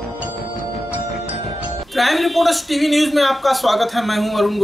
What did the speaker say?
Crime reporters TV news में आपका स्वागत है। मैं हूं अरुण।